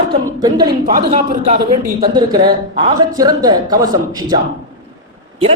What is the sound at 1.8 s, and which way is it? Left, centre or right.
A man's voice, centre.